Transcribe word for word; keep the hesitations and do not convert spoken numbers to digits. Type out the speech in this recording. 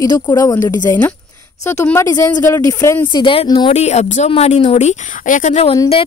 ಇದು ಕೂಡ ಒಂದು ಡಿಸೈನು. ಸೊ ತುಂಬ ಡಿಸೈನ್ಸ್ಗಳು ಡಿಫ್ರೆನ್ಸ್ ಇದೆ, ನೋಡಿ, ಅಬ್ಸರ್ವ್ ಮಾಡಿ ನೋಡಿ. ಯಾಕಂದರೆ ಒಂದೇ.